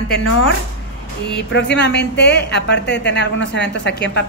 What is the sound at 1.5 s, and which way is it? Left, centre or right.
A woman's voice, left.